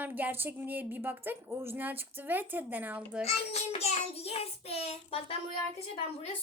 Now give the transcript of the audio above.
Gerçek mi diye bir baktık. Orijinal çıktı ve TED'den aldık. Annem geldi, yes be. Bak ben buraya arkadaşlar, ben buraya.